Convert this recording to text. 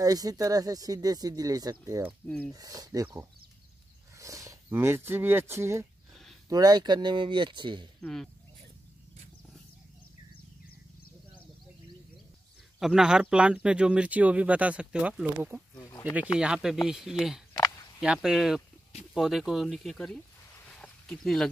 इसी तरह से सीधे सीधे ले सकते हैं आप। देखो मिर्ची भी अच्छी है, तोड़ाई करने में भी अच्छी है। अपना हर प्लांट में जो मिर्ची वो भी बता सकते हो आप लोगों को। ये देखिए यहाँ पे भी, ये यहाँ पे पौधे को नीचे करिए कितनी लगी।